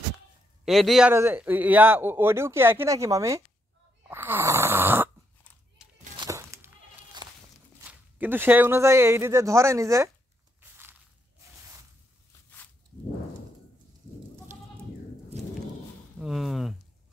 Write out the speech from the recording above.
এডি আর ইয়া ওডিও কি একই নাকি মামি? কিন্তু সেই অনুযায়ী এই যে ধরে নিজে।